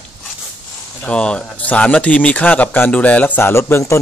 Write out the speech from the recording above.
ก็3 นาทีมีค่ากับการดูแลรักษารถเบื้องต้น